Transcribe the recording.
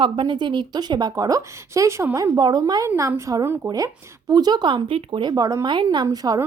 ভগবানের যে নিত্য সেবা করো, সেই সময় বড় মায়ের নাম স্মরণ করে পুজো কমপ্লিট করে বড় মায়ের নাম স্মরণ।